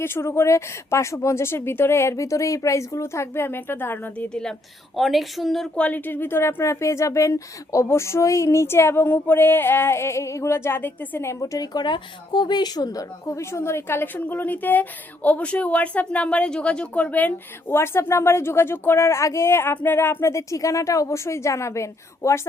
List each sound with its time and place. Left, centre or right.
0.0 s speech: left
4.9 s a woman's voice: centre
5.7 s speech: left
11.3 s speech: left
11.7 s a woman's voice: left
17.7 s speech: left